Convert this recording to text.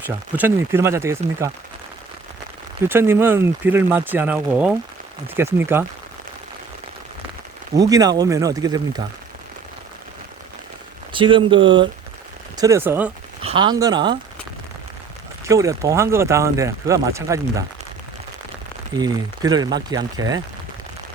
부처님이 비를 맞아 되겠습니까? 부처님은 비를 맞지 않고 어떻게 했습니까? 우기나 오면 어떻게 됩니까? 지금 그 절에서 하한거나 겨울에 동한거가 당하는데 그가 마찬가지입니다. 이 비를 맞지 않게.